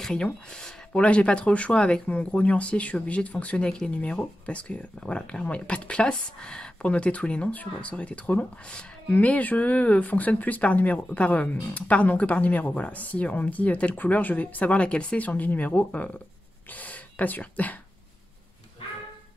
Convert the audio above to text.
Crayons. Bon là, j'ai pas trop le choix avec mon gros nuancier, je suis obligée de fonctionner avec les numéros parce que bah, voilà, clairement, il n'y a pas de place pour noter tous les noms, ça aurait été trop long. Mais je fonctionne plus par numéro, par nom que par numéro. Voilà, si on me dit telle couleur, je vais savoir laquelle c'est. Si on me dit numéro, pas sûr.